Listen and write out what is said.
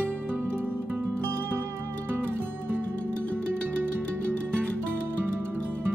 (no speech)